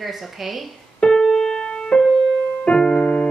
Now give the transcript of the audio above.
Okay?